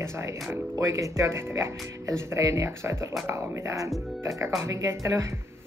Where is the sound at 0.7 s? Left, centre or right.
Right.